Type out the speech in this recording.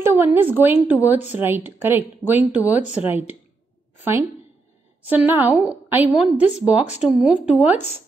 To 1 is going towards right, correct? Going towards right. Fine. So now I want this box to move towards